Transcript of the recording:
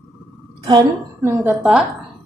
can ng gata.